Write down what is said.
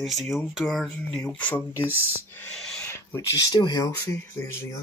There's the old garden, the old fungus, which is still healthy. There's the